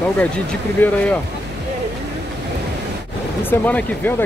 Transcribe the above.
Salgadinho de primeira aí, ó. E semana que vem o